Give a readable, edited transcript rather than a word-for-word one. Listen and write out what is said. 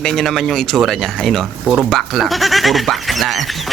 Tignan nyo naman yung itsura niya. Ayun o, puro back lang. Puro back na.